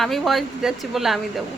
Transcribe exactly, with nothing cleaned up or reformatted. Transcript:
আমি ভয়েস যাচ্ছি বলে আমি দেবো।